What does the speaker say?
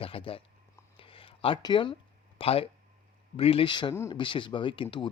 দেখা যায়। Arterial fibrillation বিশেষভাবে কিন্তু।